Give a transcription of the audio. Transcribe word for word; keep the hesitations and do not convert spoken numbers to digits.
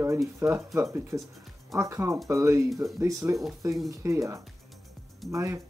Any further because I can't believe that this little thing here may have